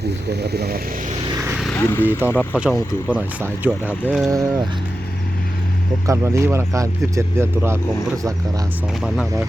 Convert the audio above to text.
ผู้ทุกคนครับพี่น้องครับ ยินดีต้อนรับเข้าช่องลุงตู่ป้าหน่อยสายจวดนะครับเด้อ พบกันวันนี้วันอังคารที่17 เดือนตุลาคมพุทธศักราช